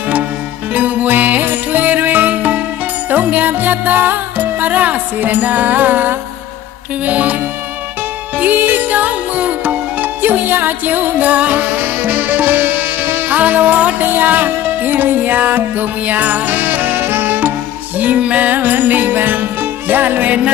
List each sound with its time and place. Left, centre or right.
0.7 s music: right
7.0 s music: right
8.4 s music: right
13.3 s music: right
14.0 s music: right